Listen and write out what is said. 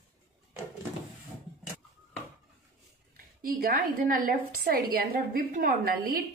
ಈಗ ಇದನ್ನ ಲೆಫ್ಟ್ ಸೈಡ್ಗೆ ಅಂದ್ರೆ ವಿಪ್ ಮೋಡ್ನಲ್ಲಿ.